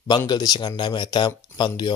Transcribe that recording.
බංග්ලාදේශ කණ්ඩායම ඇතැම් පන්දු.